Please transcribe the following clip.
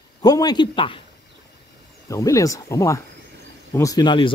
Como é que tá? Então, beleza, vamos lá. Vamos finalizar.